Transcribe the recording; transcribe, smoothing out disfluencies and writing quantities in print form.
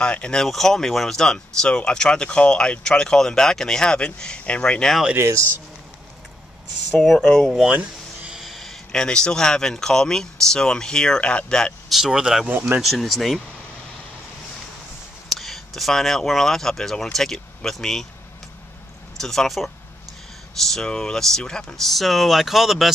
And they will call me when it was done. So I tried to call them back, and they haven't. And right now it is 4:01, and they still haven't called me. So I'm here at that store that I won't mention his name to find out where my laptop is. I want to take it with me to the Final Four. So let's see what happens. So I call the Best